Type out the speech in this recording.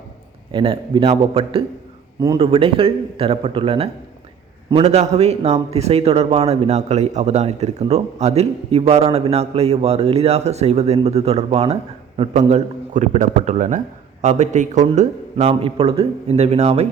என வினாவப்பட்டு மூன்று விடைகள் தரப்பட்டுள்ளன. முன்னதாகவே நாம் திசை தொடர்பான வினாக்களை அவதானித்திருக்கின்றோம். அதில் இவ்வாறான வினாக்களை எவ்வாறு எளிதாக செய்வது என்பது தொடர்பான நுட்பங்கள் குறிப்பிடப்பட்டுள்ளன. அவற்றை கொண்டு நாம் இப்பொழுது இந்த வினாவை